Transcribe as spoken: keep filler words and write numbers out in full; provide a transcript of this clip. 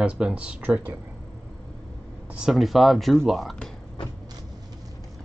Has been stricken. seventy-five, Drew Lock.